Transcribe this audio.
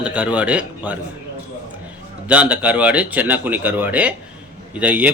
அந்த கருவாடு பாருங்கள், இதுதான் அந்த கருவாடு, சென்னக்குனி கருவாடு. இதை.